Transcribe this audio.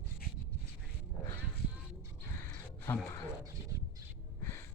ครับ